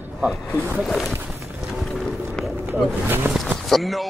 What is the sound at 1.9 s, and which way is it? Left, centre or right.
Boat, centre.